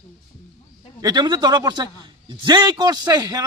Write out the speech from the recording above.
এটার মধ্যে ধরা পড়ছে, যেই করছে হেরা।